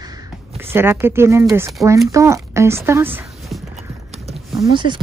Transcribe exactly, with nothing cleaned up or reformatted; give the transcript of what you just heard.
¿Será que tienen descuento estas? Vamos a